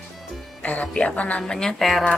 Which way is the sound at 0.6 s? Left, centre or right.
Left.